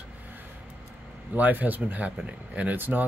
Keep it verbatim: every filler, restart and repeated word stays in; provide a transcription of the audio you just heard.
Life has been happening, and it's not